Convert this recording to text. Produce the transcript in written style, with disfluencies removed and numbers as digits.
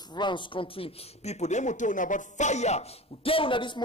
France, country people dem. We tell wuna about fire. We tell wuna this morning.